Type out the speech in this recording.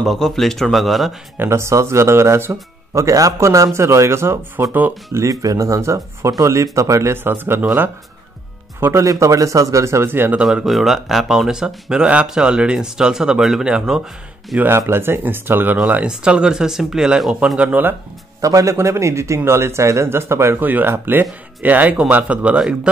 भएको प्ले स्टोरमा गएर यहाँनिर सर्च गर्न गइरहेको छु। ओके, एपको नाम चाहिँ रहेको छ फोटो लिप। हेर्न चाहन्छ फोटो लिप तपाईँहरूले सर्च गर्नुहोला। फोटो लिप तपाईँहरूले सर्च गरिसकेपछि यहाँनिर तपाईँहरूको एउटा एप आउनेछ। मेरो एप चाहिँ अलरेडी इन्स्टल छ, तपाईँहरूले पनि आफ्नो यो एपलाई चाहिँ इन्स्टल गर्नुहोला। इन्स्टल गरिसकेपछि सिम्पली यसलाई ओपन गर्नुहोला। तपाईँहरूले कुनै पनि एडिटिङ नलेज चाहिँदैन, जस्ट तपाईँहरूको यो एपले एआई को मार्फतबाट एकदम।